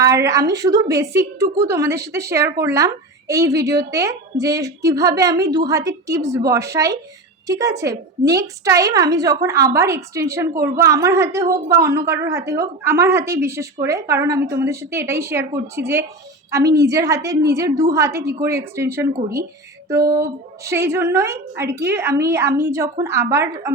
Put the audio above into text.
আর আমি শুধু বেসিকটুকু তোমাদের সাথে শেয়ার করলাম এই ভিডিওতে, যে কিভাবে আমি দু হাতে টিপস বসাই, ঠিক আছে? নেক্সট টাইম আমি যখন আবার এক্সটেনশন করব, আমার হাতে হোক বা অন্য কারোর হাতে হোক, আমার হাতেই বিশেষ করে, কারণ আমি তোমাদের সাথে এটাই শেয়ার করছি যে আমি নিজের হাতে, নিজের দু হাতে কী করে এক্সটেনশন করি। তো সেই জন্যই আর কি আমি যখন আবার।